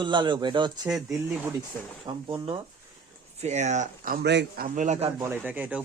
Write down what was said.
লালের উপর। এটা হচ্ছে দিল্লি বুটিক্সের সম্পূর্ণ আমব্রেলা কাট বলে এটাকে। এটা।